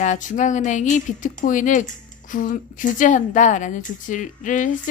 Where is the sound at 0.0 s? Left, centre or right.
Left.